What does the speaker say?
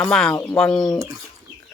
มาวัง